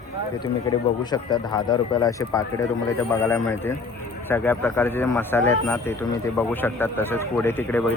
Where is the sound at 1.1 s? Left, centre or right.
Centre.